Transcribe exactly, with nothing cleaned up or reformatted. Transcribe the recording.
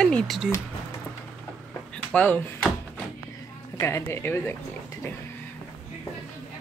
I need to do. Whoa. Okay, I did. It wasn't need to do.